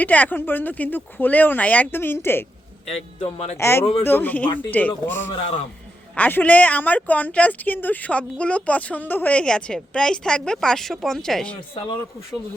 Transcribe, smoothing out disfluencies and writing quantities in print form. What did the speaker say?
এটা এখন পর্যন্ত কিন্তু খুলেও নাই, একদম ইনটেক। একদম, মানে গরমের একদম জন্য intake। বাটিগুলো গরমের আরাম। আসলে আমার কন্ট্রাস্ট কিন্তু সবগুলো পছন্দ হয়ে গেছে। প্রাইস থাকবে 550। সালোয়ার খুব সুন্দর।